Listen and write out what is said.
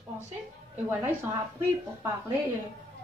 Français. Et voilà, ils ont appris pour parler.